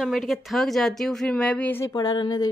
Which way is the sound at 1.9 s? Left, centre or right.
Left.